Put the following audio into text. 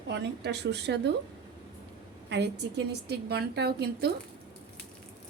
অনেকটা সুস্বাদু। আর এই চিকেন স্টিক বানটাও কিন্তু।